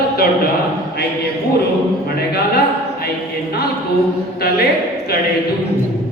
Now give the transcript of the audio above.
ದೊಡ್ಡ, ಆಯ್ಕೆ 3 ಮಳೆಗಾಲ, ಆಯ್ಕೆ 4 ತಲೆ ಕಡೆದು.